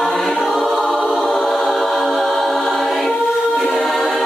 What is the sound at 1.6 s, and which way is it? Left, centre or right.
Choir, centre.